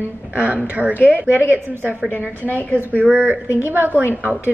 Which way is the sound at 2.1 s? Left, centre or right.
Left.